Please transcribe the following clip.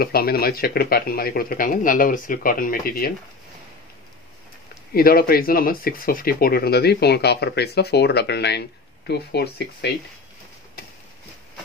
ஃபுல்லாமே இந்த மாதிரி செக்குடு பேட்டர்ன் மாதிரி கொடுத்துருக்காங்க. நல்ல ஒரு silk cotton material. இதோட ப்ரைஸும் நம்ம 650 போட்டுட்டு இருந்தது. இப்போ உங்களுக்கு ஆஃபர் ப்ரைஸில் 499 2468.